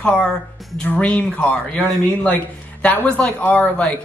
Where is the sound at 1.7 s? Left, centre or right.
Centre.